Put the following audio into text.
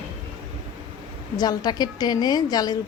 জালটাকে টেনে জালের।